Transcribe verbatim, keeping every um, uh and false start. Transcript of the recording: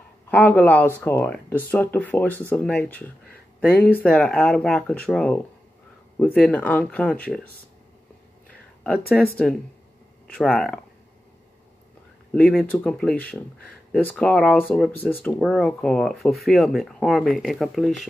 Hagalaz card, destructive forces of nature, things that are out of our control within the unconscious. A testing trial leading to completion. This card also represents the World card, fulfillment, harmony, and completion.